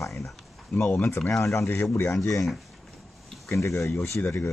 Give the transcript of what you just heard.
反应的。那么我们怎么样让这些物理按键跟这个游戏的这个